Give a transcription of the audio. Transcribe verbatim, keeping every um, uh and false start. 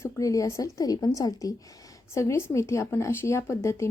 सुकलेली असेल तरी पण चालती. सगळीच मेथी आपण अशी या पद्धतीने.